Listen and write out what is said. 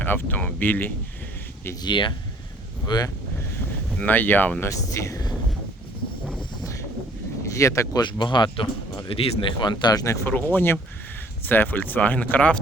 Автомобілі є в наявності. Є також багато різних вантажних фургонів. Це Volkswagen Crafter.